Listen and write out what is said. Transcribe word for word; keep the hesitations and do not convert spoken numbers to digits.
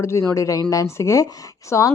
ಹೊಡೆದ್ವಿ ನೋಡಿ rain ಡ್ಯಾನ್ಸಿಗೆ song.